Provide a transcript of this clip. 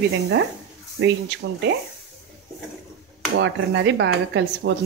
ఈ విధంగా వేయించుకుంటే వాటర్ అన్నది బాగా కలిసిపోతుంది.